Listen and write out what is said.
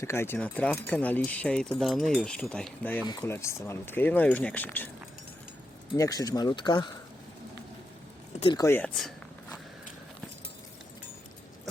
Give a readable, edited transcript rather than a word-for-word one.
Czekajcie na trawkę, na liście i to damy już tutaj. Dajemy kuleczce malutkiej. No już nie krzycz. Nie krzycz, malutka. Tylko jedz.